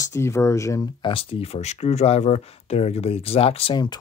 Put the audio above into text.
SD version, SD for screwdriver. They're the exact same.